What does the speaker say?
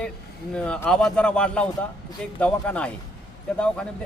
आवाज जरा वाढला होता. तिथे एक दवाखाना आहे, त्या दवाखान्यामध्ये.